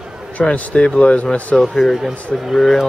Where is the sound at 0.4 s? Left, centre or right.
Left.